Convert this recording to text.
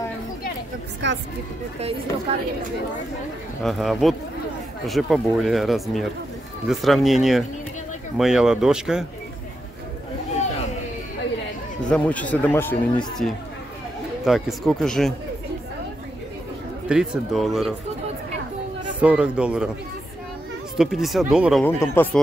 Как в сказке, это из. Ага, вот уже поболее размер. Для сравнения, моя ладошка. Замучится до машины нести. Так, и сколько же? 30 долларов. 40 долларов. 150 долларов, он там по 40.